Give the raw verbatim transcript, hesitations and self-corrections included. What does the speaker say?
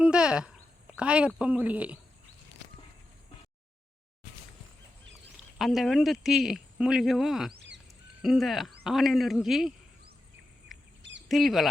இந்த காயகற்ப மூலிகை, அந்த வெந்துத்தி மூலிகையும் இந்த ஆனை நெருஞ்சி திரிபலா.